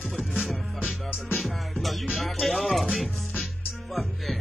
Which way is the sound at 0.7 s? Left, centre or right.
Right.